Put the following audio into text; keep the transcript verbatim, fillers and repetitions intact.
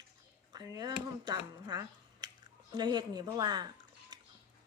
อันนี้ส้มตำนะคะ ได้เฮ็ดนี่เพราะว่า